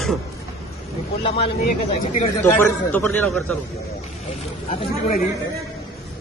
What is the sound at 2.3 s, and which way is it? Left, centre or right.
A man's voice, centre.